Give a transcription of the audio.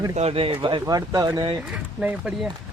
તો નહીં ભાઈ, પડતો નહીં. નહીં પડીએ.